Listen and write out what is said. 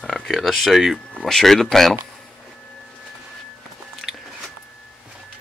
Okay, I'll show you the panel.